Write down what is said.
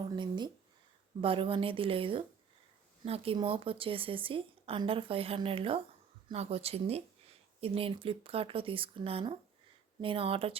ఉండింది, బరువు అనేది లేదు. నాకు ఈ మోప్ వచ్చేసేసి అండర్ 500లో నాకు వచ్చింది. ఇది నేను ఫ్లిప్కార్ట్లో తీసుకున్నాను. నేను ఆర్డర్.